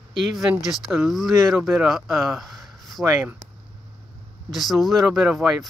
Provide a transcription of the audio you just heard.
Even just a little bit of flame, just a little bit of white